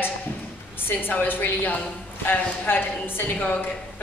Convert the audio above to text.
Since I was really young, heard it in synagogue.